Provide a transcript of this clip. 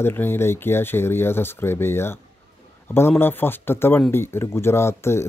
ആദ്യമായിട്ടുണ്ടെങ്കിൽ like ചെയ്യുക, share ചെയ്യുക, subscribe ചെയ്യുക. അപ്പോൾ നമ്മുടെ ഫസ്റ്റത്തെ വണ്ടി ഒരു ഗുജറാത്ത്.